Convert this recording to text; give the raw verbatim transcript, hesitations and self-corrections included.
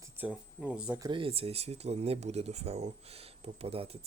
Ну, закриється, і світло не буде до ФЕУ попадати.